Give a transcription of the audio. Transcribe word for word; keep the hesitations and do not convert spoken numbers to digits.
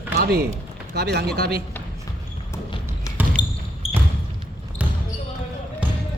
까비 까비 단계 까비.